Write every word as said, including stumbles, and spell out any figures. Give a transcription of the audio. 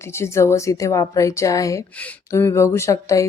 तिची जवस इथे वापरायची आहे. तुम्ही बघू शकता.